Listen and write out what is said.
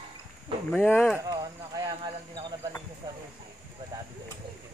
Maya. Oo, kaya nga lang din ako nabalisa sa Rusi. Di ba dati Rusi?